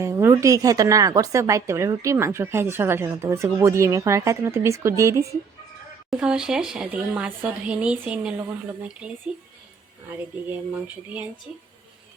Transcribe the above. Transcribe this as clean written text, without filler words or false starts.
রুটি খাইতো না করছে বাড়িতে, বলে রুটি মাংস খাইছি সকাল সকাল। তো বলছে বদি আমি এখন আর খাইতে না, তো বিস্কুট দিয়ে দিছি। খাওয়া শেষ। আর এদিকে মাছও ধুয়ে নিয়েছি, এনে লবণ হলুদ মাখিয়ে নিয়েছি, আর এদিকে মাংস ধুয়ে আনছি।